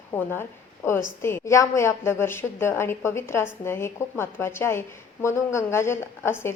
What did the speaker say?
होणार असते. यामुळे आपलं घर शुद्ध आणि पवित्र असणं हे खूप महत्त्वाचे आहे. म्हणून गंगाजल असेल.